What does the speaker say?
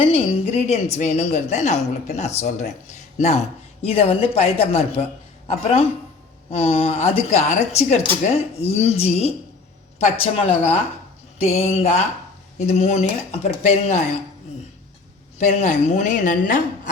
என்னென்ன இன்க்ரீடியன்ட்ஸ் வேணுங்கிறத நான் உங்களுக்கு சொல்கிறேன். நான் இதை வந்து பயத்தம்பருப்பு, அப்புறம் அதுக்கு அரைச்சிக்கிறதுக்கு இஞ்சி, பச்சை மிளகா, தேங்காய், இது மூணையும், அப்புறம் பெருங்காயம் மூணையும் நல்லா.